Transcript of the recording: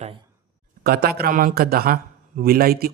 कथा क्रमांक 10, विलायती.